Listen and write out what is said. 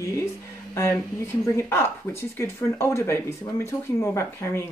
Use. You can bring it up, which is good for an older baby. So when we're talking more about carrying